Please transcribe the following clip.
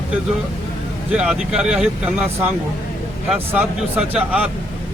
ते जे अधिकारी आहेत त्यांना सांगून ह्या 7 दिवसाच्या आत.